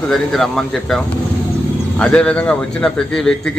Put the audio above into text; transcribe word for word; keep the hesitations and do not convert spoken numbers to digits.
ధరించి రమ్మని చెప్పాం. అదేవిధంగా వచ్చిన ప్రతి వ్యక్తికి.